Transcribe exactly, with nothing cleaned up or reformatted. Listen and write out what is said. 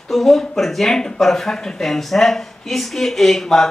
तो वो present perfect tense है। इसके एक बात।